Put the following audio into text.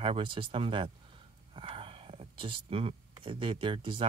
Hybrid system that they're designed.